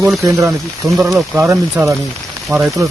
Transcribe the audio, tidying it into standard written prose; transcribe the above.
కొనుగోలు కేంద్రానికి తొందరలో ప్రారంభించాలని మా రైతుల.